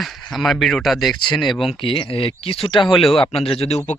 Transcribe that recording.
আমার ভিডিওটা দেখছেন এবং কি কিছুটা হলেও আপনাদের যদি উপকার।